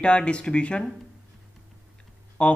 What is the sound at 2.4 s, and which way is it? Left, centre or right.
Speech, left.